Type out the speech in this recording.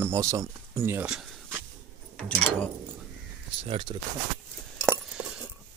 मौसम यार, Zampa side ते रक्खा।